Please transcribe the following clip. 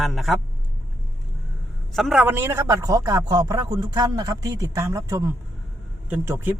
นะครับ สำหรับวันนี้นะครับ บัตรขอกราบขอบพระคุณทุกท่านนะครับ ที่ติดตามรับชม จนจบคลิป